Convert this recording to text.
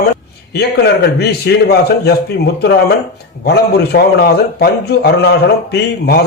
இயக்குநர்கள் V. Srinivasan, SP. Muthuraman, Valampuri Somanathan, Panchu Arunachalam, P.